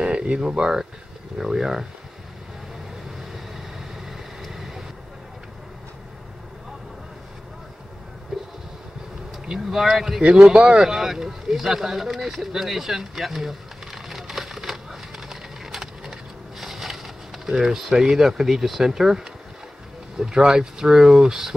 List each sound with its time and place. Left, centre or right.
0.0 s speech: right; by 1.9 s centre
4.5 s vehicle: centre
8.3 s a sound: centre
9.7 s speech: centre
10.2 s speech: right; by 13.6 s centre
14.0 s a sound: centre
17.9 s speech: centre